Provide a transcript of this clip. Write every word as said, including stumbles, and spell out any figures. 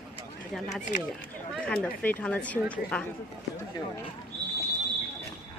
大家拉近一点，看得非常的清楚啊。